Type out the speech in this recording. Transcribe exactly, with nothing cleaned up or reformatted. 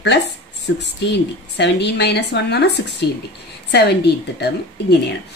Plus sixteen d. Seventeen minus one എന്ന് പറഞ്ഞാൽ sixteen D. Seventeenth term ഇങ്ങനെയാണ്.